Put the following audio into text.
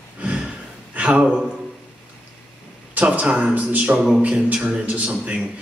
How tough times and struggle can turn into something.